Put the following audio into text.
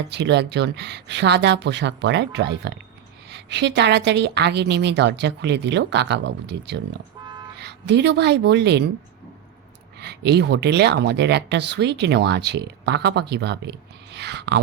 ছিল একজন সাদা পোশাক পরা ড্রাইভার। সে তাড়াতাড়ি আগে নেমে দরজা খুলে দিল কাকাবাবুদের জন্য। ধীরুভাই বললেন, এই হোটেলে আমাদের একটা সুইট নেওয়া আছে পাকাপাকিভাবে।